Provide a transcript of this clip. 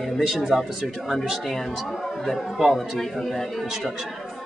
Admissions officer to understand the quality of that instruction.